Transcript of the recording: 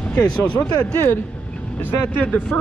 Okay, so what that did is that did the